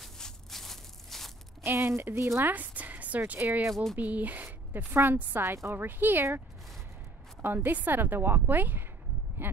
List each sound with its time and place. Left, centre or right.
0.0 s a sound: centre
1.6 s a woman's voice: right
2.4 s a sound: right
3.3 s a woman's voice: right
5.4 s speech: right
5.8 s speech: right
7.4 s a woman's voice: right